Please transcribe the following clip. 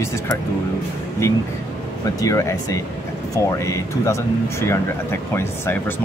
Use this card to link material as a for a 2300 attack points Cyberse.